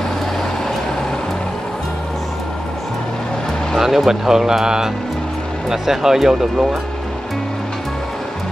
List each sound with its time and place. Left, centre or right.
3.8 s speech: centre